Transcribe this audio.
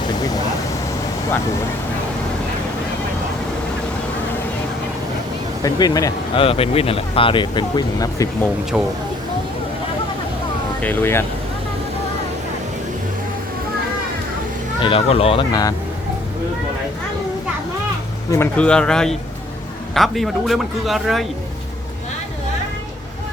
เพนกวินเหรอ ว่าถูกไหม เพนกวินไหมเนี่ย เออเพนกวินนั่นแหละพาเหรดเพนกวินนับ10 โมงโชว์ โอเค ลุยกัน ไอเราก็รอตั้งนาน นี่มันคืออะไร ครับนี่มาดูเลยมันคืออะไร